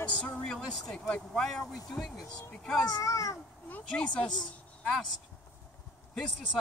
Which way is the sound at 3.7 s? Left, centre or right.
Centre.